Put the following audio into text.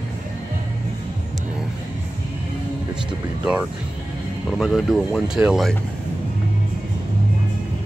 Yeah. It's to be dark. What am I going to do with one tail light?